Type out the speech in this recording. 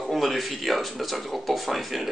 Onder de video's. En dat zou ik toch wel tof van je vinden.